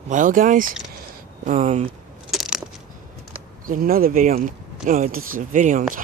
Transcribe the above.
Well, guys, another video. This is a video I'm